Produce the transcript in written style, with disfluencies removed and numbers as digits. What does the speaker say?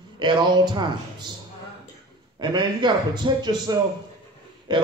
at all times. Amen. You got to protect yourself at